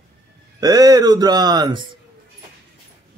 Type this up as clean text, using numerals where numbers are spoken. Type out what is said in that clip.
A Rudransh.